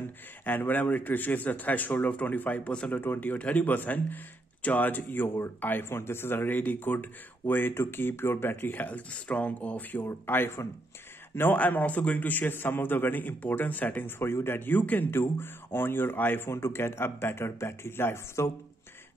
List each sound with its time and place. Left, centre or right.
0.5 s a man's voice: left